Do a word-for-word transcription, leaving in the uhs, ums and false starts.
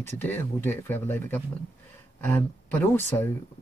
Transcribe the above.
To do, and we'll do it if we have a Labour government. Um, but also,